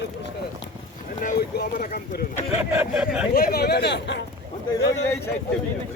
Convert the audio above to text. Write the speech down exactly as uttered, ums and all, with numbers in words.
না, ওই আমরা কাম করো না। ওই এই সাইড।